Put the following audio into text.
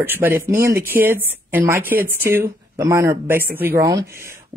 But if me and the kids, and my kids too, but mine are basically grown,